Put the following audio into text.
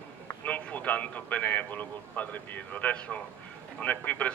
Non fu tanto benevolo col padre Pietro, adesso non è qui presente.